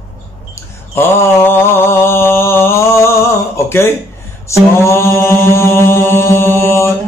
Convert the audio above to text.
Okay، صول.